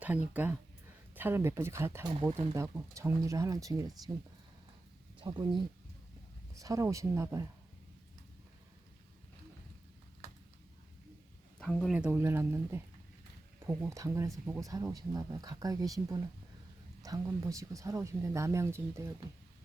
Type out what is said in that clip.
타니까 차를 몇 번씩 갈아타고 못 온다고 정리를 하는 중이라 지금 저분이 사러 오셨나 봐요. 당근에다 올려놨는데 보고 당근에서 보고 사러 오셨나 봐요. 가까이 계신 분은 당근 보시고 사러 오시면 돼. 남양주인데 여기.